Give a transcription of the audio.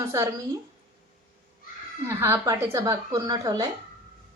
अनुसार मी हा पाठीचा भाग पूर्ण ठेवला आहे.